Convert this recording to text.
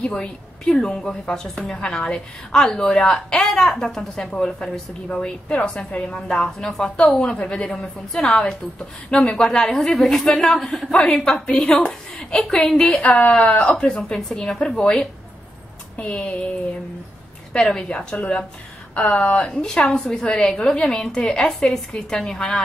Giveaway più lungo che faccio sul mio canale. Allora, era da tanto tempo che volevo fare questo giveaway, però ho sempre rimandato, ne ho fatto uno per vedere come funzionava e tutto. Non mi guardare così perché sennò poi mi impappino. E quindi ho preso un pensierino per voi e spero vi piaccia. Allora, diciamo subito le regole. Ovviamente essere iscritti al mio canale.